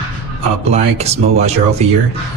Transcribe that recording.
A black smartwatch over here.